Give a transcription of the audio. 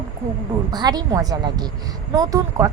ঘুংরুর ভারী মজা লাগে। নতুন।